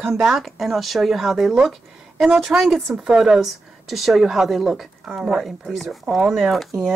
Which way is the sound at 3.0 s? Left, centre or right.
Centre.